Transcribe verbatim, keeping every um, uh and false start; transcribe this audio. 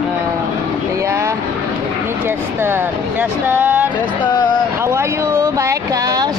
Nah, ya. Ini Chester. Chester. Chester. How are you? Baik kah?